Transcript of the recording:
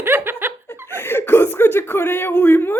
Koskoca Kore'ye uymuş.